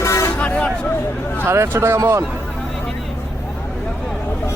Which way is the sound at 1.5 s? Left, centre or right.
Right.